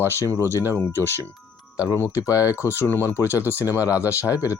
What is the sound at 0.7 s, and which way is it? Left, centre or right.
Speech, left.